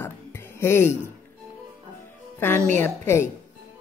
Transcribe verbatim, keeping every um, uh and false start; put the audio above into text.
A P. Find me a P.